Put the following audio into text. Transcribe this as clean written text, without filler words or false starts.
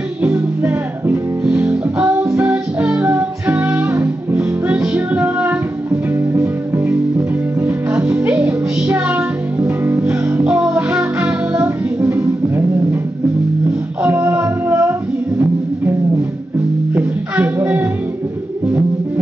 You now for oh such a long time, but you know I feel shy. Oh, how I love you. Oh, I love you. I